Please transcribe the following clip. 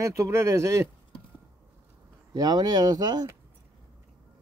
थुप्रै रहेछ है। यहाँ पनि हेर्नुहोस् त।